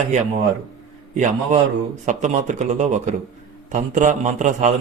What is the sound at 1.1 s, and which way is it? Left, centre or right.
Speech, right.